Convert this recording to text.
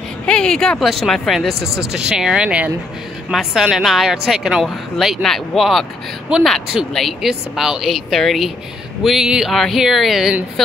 Hey, God bless you, my friend. This is Sister Sharon, and my son and I are taking a late night walk. Well, not too late. It's about 8:30. We are here in